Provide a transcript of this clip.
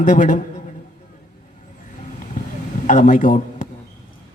வந்துவிடும். அதை மைக்.